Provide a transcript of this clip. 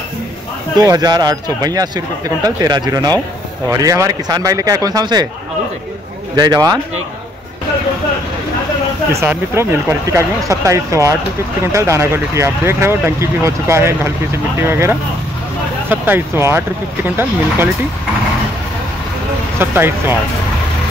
2882 रुपये प्रति क्विंटल, 1309। और ये हमारे किसान भाई लेके आए कौन सा से? जय जवान। किसान मित्रों, मिल क्वालिटी का गेहूँ 2708 रुपये प्रति क्विंटल। दाना क्वालिटी आप देख रहे हो, डंकी भी हो चुका है, हल्की सी मिट्टी वगैरह। 2708 रुपये प्रति क्विंटल, मिल क्वालिटी 2708।